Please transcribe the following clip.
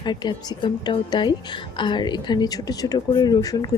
আর ক্যাপসিকামটাও তাই। আর এখানে ছোট ছোট করে রসুন।